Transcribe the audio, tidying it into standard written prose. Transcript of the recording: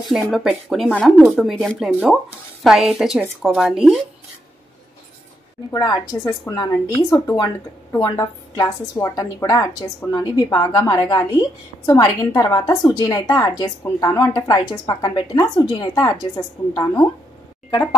ఫ్లేమ్లో పెట్టుకుని మనం లో టు మీడియం ఫ్లేమ్లో ఫ్రై అయితే చేసుకోవాలి. కూడా యాడ్ చేసేసుకున్నానండి. సో 2.5 గ్లాసెస్ వాటర్ని కూడా యాడ్ చేసుకున్నాను. ఇవి బాగా మరగాలి. సో మరిగిన తర్వాత సుజీని అయితే యాడ్ చేసుకుంటాను. అంటే ఫ్రై చేసి పక్కన పెట్టిన సుజీని అయితే యాడ్ చేసేసుకుంటాను. ఇక్కడ.